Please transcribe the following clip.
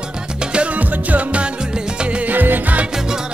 Jarul xëccoo, maandu leen.